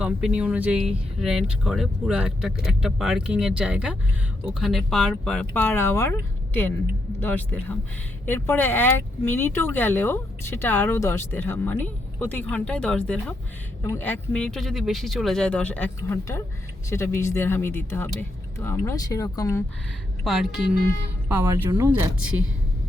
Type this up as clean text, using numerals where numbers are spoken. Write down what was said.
Company অনুযায়ী rent করে পুরো একটা একটা পার্কিংয়ের জায়গা, ওখানে পার আওয়ার 10 দেরহাম। এরপরে 1 মিনিটও গেলেও সেটা আরও 10 দেরহাম, মানে প্রতি ঘন্টায় 10 দেরহাম। এবং 1 মিনিটও যদি বেশি চলে যায় 1 ঘন্টার, সেটা 20 দেরহামই দিতে হবে। তো আমরা সেরকম পার্কিং পাওয়ার জন্য যাচ্ছি।